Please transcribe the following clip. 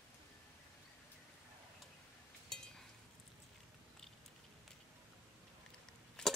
(no speech)